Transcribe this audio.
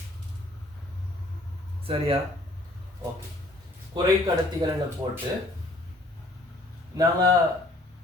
சரியா? ஓகே. குறை கடத்திகள் போட்டு நாங்கள்.